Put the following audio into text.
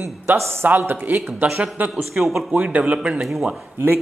10 साल तक, एक दशक तक उसके ऊपर कोई डेवलपमेंट नहीं हुआ।